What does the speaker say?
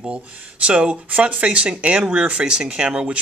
So front-facing and rear-facing camera, which